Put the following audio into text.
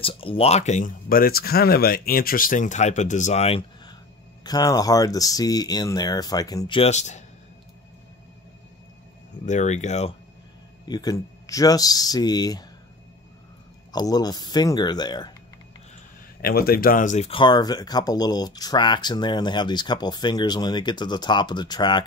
It's locking, but it's kind of an interesting type of design. Kind of hard to see in there. If I can just, there we go. You can just see a little finger there. And what they've done is they've carved a couple little tracks in there, and they have these couple of fingers, and when they get to the top of the track,